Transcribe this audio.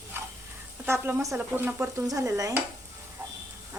आता आपला मसाला पूर्ण परतून झालेला आहे.